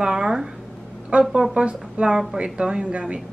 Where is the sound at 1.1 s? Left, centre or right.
Right.